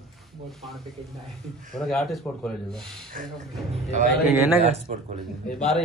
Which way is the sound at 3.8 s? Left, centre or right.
Right.